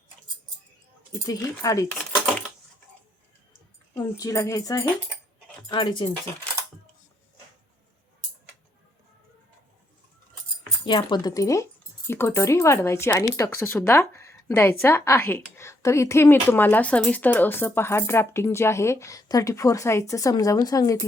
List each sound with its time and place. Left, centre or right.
1.1 s speech: centre
3.9 s speech: centre
10.8 s speech: centre